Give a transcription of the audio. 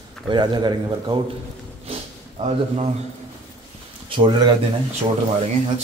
और राजा करेंगे वर्कआउट। आज अपना शोल्डर का दिन है, शोल्डर मारेंगे आज।